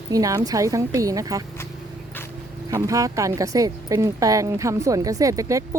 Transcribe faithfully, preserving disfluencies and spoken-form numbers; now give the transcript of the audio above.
มีน้ำใช้ทั้งปีนะคะ ทำภาคการเกษตรเป็นแปลงทำสวนเกษตรเล็กๆ